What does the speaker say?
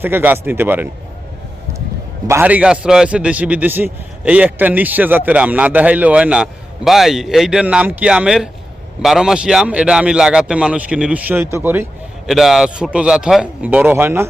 থেকে গাছ নিতে পারেন। বাহারি গাছ রয়েছে দেশি বিদেশি। এই একটা নিঃস্ব জাতের আম, না দেখাইলে হয় না ভাই। এইটার নাম কি আমের? বারোমাসি আম। এটা আমি লাগাতে মানুষকে নিরুৎসাহিত করি। এটা ছোট জাত হয়, বড় হয় না।